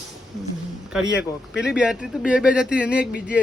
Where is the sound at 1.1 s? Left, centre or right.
Left.